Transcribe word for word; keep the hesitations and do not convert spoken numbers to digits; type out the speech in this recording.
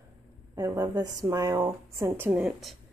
I love the smile sentiment.